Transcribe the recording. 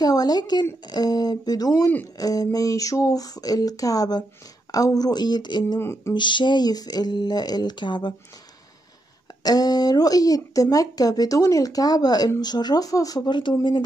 ولكن بدون ما يشوف الكعبة أو رؤية إنه مش شايف الكعبة. رؤية مكة بدون الكعبة المشرفة فبرضو من.